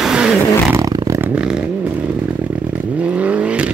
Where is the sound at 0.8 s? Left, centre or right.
Right.